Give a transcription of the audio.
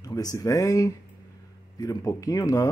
Vamos ver se vem. Vira um pouquinho, não.